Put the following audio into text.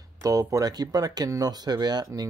Todo por aquí para que no se vea ningún.